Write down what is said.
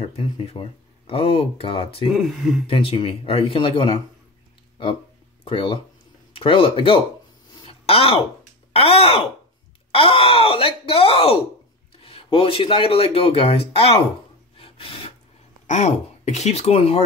Pinch me for? Oh, God, see? Pinching me. All right, you can let go now. Up, Crayola. Crayola, let go. Ow! Ow! Ow! Let go! Well, she's not gonna let go, guys. Ow! Ow! It keeps going harder.